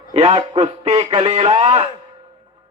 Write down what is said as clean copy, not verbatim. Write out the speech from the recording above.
या कुस्ती कलेला.